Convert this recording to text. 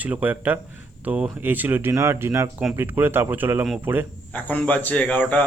ছিল কয়েকটা। তো এই ছিল dinner. Dinner complete করে তারপর চলে এলাম ওপরে। এখন বাজছে 11টা।